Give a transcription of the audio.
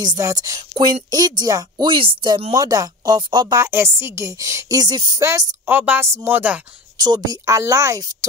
Is that Queen Idia, who is the mother of Oba Esigie, is the first Oba's mother to be alive.